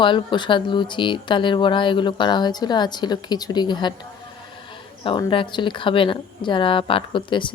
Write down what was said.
ফল প্রসাদ, লুচি, তালের বড়া এগুলো করা হয়েছিল। আর ছিল খিচুড়ি ঘাট। ওনারা অ্যাকচুয়ালি খাবে না, যারা পাঠ করতে এসেছে।